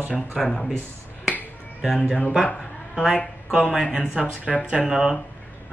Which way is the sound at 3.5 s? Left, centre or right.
Centre.